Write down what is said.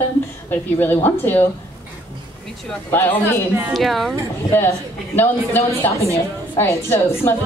But if you really want to, by all means. Yeah. Yeah. No one's stopping you. All right, so Smut.